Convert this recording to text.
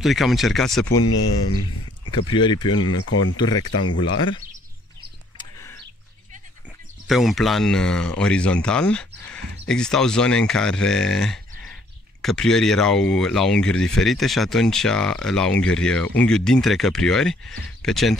Că am încercat să pun căpriorii pe un contur rectangular, pe un plan orizontal. Existau zone în care căpriorii erau la unghiuri diferite și atunci la unghiul dintre căpriori, pe centru.